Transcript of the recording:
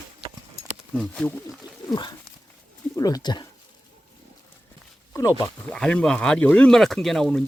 응, 요거 이걸로 있잖아. 끊어봐. 그 알이 얼마나 큰 게 나오는지.